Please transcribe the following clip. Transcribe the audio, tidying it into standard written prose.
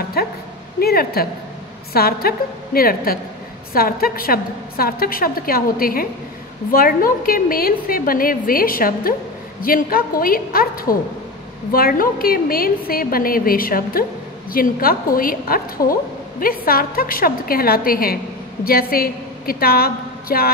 सार्थक, निरर्थक। सार्थक, निरर्थक। सार्थक शब्द क्या होते हैं? वर्णों के मेल से बने वे शब्द जिनका कोई अर्थ हो। वर्णों के मेल से बने वे शब्द जिनका कोई अर्थ हो, वे सार्थक शब्द कहलाते हैं। जैसे किताब, चाय।